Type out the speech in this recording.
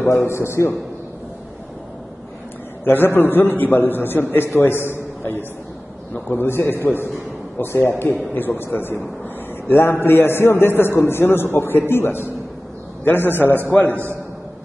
Valorización. La reproducción y valorización, esto es, ahí está. No, cuando dice esto es, o sea, ¿qué es lo que está haciendo? La ampliación de estas condiciones objetivas, gracias a las cuales